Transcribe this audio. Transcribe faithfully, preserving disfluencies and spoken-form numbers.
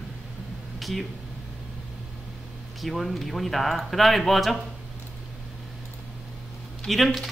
기, 기혼, 미혼이다. 그 다음에 뭐 하죠? 이름.